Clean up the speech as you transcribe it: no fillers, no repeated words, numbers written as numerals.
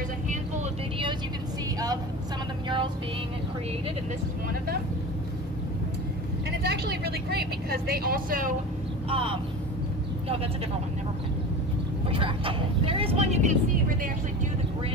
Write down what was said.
There's a handful of videos you can see of some of the murals being created, and this is one of them. And it's actually really great because they also, no, that's a different one, never mind. Retract. There is one you can see where they actually do the grid.